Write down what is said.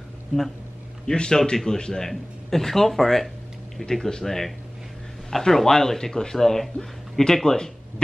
No. You're so ticklish there. Go for it. You're ticklish there. After a while, you're ticklish there. You're ticklish.